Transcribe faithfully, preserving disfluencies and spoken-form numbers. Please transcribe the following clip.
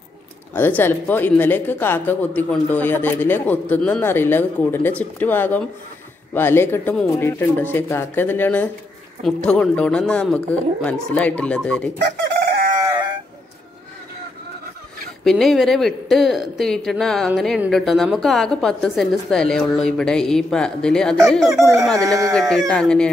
അത് ചിലപ്പോൾ ഇന്നലേക്ക് കാക്ക കൊത്തി കൊണ്ടുപോയി. അത് ഏതിലേ കൊത്തുന്നെന്നറിയില്ല. കൂടിന്റെ ചുറ്റുഭാഗം വലയൊക്കെ ഇട്ട് മൂടിയിട്ടുണ്ട്. പക്ഷേ കാക്ക ഇതിലാണ് മുട്ട കൊണ്ടുപോകണമെന്ന് നമുക്ക് മനസ്സിലായിട്ടില്ല ഇതുവരെ. പിന്നെ ഇവരെ വിട്ട് തീറ്റണ അങ്ങനെ ഉണ്ട് കേട്ടോ. നമുക്ക് ആകെ പത്ത് സെൻറ്റ് സ്ഥലമേ ഉള്ളൂ ഇവിടെ. ഈ അതിൽ അതിൽ ഫുള്ള് മതിലൊക്കെ കെട്ടിയിട്ട് അങ്ങനെയാണ്.